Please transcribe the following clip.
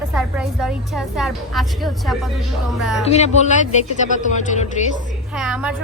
Surprise দেওয়ার ইচ্ছা আছে। আর আজকে হচ্ছে আপাতত তোমরা তুমি না বললা দেখতে যাবা তোমার জন্য ড্রেস? হ্যাঁ, আমার।